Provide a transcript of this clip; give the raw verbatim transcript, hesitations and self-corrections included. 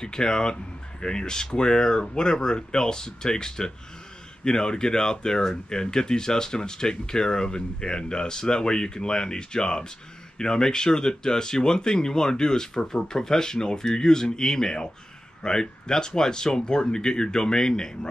Account and, and your Square, whatever else it takes to, you know, to get out there and, and get these estimates taken care of, and, and uh, so that way you can land these jobs. You know, make sure that, uh, see, one thing you wanna do is for, for professional, if you're using email, right? That's why it's so important to get your domain name, right?